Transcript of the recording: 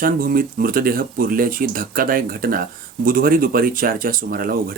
स्मशानभूमीत मृतदेह पुरल्याची धक्कादायक घटना बुधवारी दुपारी 4च्या सुमाराला उघड.